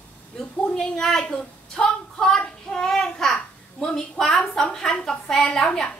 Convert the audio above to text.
หรือพูดง่ายๆ คือช่องคลอดแห้งค่ะ เมื่อมีความสัมพันธ์กับแฟนแล้วเนี่ย